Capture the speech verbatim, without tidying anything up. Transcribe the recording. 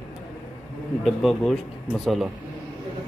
डब्बा गोश्त मसाला।